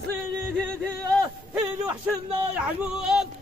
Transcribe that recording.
Lweḥc-nna yeɛmud.